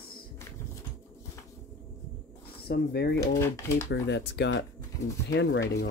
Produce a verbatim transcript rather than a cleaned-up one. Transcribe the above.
Some very old paper that's got handwriting on.